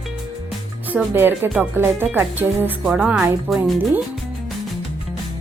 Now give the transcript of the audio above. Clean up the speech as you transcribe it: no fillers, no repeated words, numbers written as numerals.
So బీరకాయ తొక్కలు అయితే కట్ చేసేసుకోవడం అయిపోయింది.